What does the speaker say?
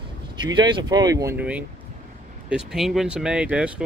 You guys are probably wondering, is Penguins of Madagascar